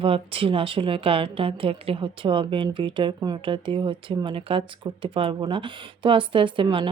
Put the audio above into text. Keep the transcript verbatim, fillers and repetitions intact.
অভাব ছিল। আসলে কারেন্ট না থাকলে হচ্ছে ওভেন, বিটার কোনোটাতেই হচ্ছে মানে কাজ করতে পারবো না। তো আস্তে আস্তে মানে।